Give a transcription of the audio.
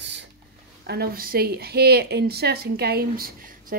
And obviously here in certain games, so